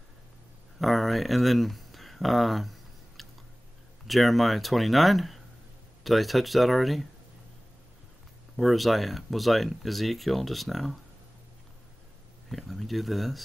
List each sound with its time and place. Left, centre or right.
0.7 s speech: centre
8.5 s speech: centre
12.4 s speech: centre